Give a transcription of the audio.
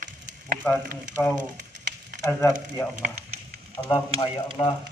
Bukan Engkau azab, ya Allah. Allahumma ya Allah.